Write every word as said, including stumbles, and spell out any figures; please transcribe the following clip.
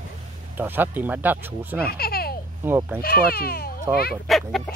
Cho sát thì mà đắt chú xí nè ngồi bánh chua thì cho cái bánh.